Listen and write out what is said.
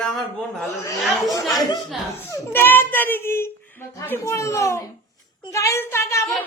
আমার বোন ভালো বোন। দেখ তারি কি কি করলো। Guys, tata.